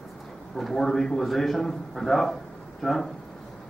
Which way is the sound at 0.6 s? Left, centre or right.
Centre.